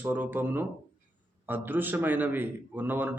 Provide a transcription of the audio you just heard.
స్వరూపమును అదృశ్యమైనవి ఉన్నవనుట.